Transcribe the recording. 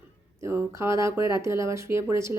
তো খাওয়া দাওয়া করে রাত্রিবেলা আবার শুয়ে পড়েছিলাম।